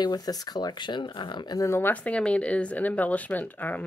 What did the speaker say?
With this collection. And then the last thing I made is an embellishment.